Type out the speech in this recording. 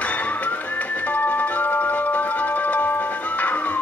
(no speech)